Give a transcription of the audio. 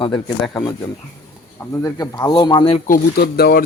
আপনাদেরকে দেখানোর জন্য, আপনাদেরকে ভালো মানের কবুতর দেওয়ার।